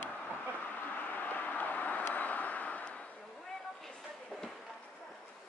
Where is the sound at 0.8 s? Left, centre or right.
Left.